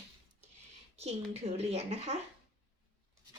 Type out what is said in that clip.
คิงถือเหรียญนะคะ